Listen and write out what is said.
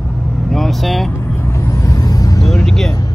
You know what I'm saying? Do it again.